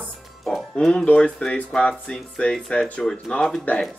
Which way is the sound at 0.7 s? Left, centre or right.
Centre.